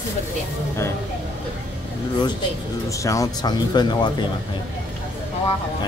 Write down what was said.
四份量。哎，如果想要尝一份的话，可以吗？哎，好啊，好啊。